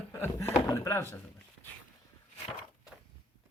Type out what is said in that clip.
Ale plansza, zobacz.